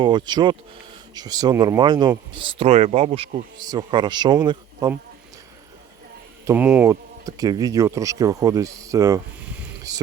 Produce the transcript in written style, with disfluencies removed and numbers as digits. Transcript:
Отчёт, що все нормально, строє бабушку, все хорошо в них там. Тому от таке відео трошки виходить.